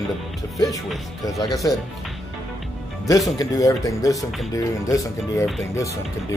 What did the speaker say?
To fish with, because like I said, this one can do everything this one can do, and this one can do everything this one can do.